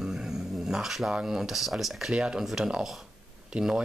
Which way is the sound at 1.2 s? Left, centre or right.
Centre.